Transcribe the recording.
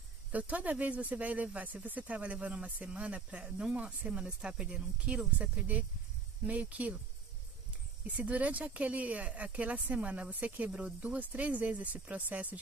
Então, toda vez você vai levar, se você estava levando uma semana, numa semana você está perdendo 1 quilo, você vai perder meio quilo. E se durante aquela semana você quebrou 2, 3 vezes esse processo de